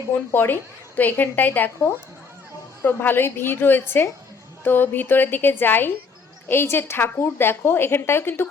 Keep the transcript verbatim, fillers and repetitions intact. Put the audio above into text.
বোন পড়ে। তো এখানটায় দেখো তো ভালোই ভিড় রয়েছে। তো ভিতরের দিকে যাই। এই যে ঠাকুর দেখো, এখানটায়ও কিন্তু।